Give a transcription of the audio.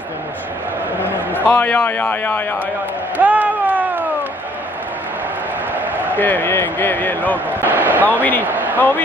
Ay, ay, ay, ay, ay, ay. ¡Vamos! Qué bien, loco. Vamos, Vini, vamos, Vini.